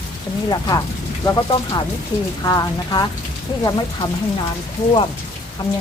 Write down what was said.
อันนี้แหละค่ะ เราก็ต้องหาวิธีทางนะคะ ที่จะไม่ทำให้น้ำท่วมทำยัง